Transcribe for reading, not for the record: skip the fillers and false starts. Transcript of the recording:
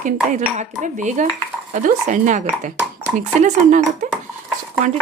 ಇದ್ರಲ್ಲಿ ಹಾಕಿದರೆ ಬೇಗ ಅದು ಸಣ್ಣ ಆಗುತ್ತೆ, ಮಿಕ್ಸಿಲೇ ಸಣ್ಣ ಆಗುತ್ತೆ. ಕ್ವಾಂಟಿಟಿ.